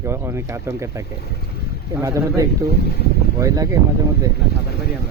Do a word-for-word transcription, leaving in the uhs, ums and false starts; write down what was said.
অনেক আতঙ্কে থাকে। মাঝে মধ্যে একটু ভয় লাগে মাঝে মধ্যে। না, সাঁতার পারি আমরা।